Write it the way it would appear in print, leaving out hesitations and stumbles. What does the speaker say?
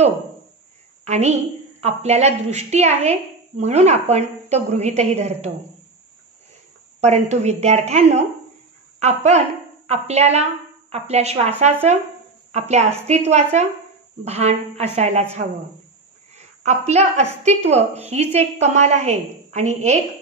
आणि आपल्याला दृष्टी आहे म्हणून आपण तो गृहीतही धरतो. परंतु विद्यार्थ्यांनो, आपण आपल्याला आपल्या श्वासाचं, आपल्या अस्तित्वाचं भान असायलाच हवं. आपलं अस्तित्व हीच एक कमाल आहे आणि एक.